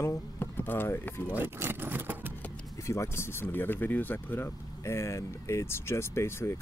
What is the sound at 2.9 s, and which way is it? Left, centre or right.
Speech, left.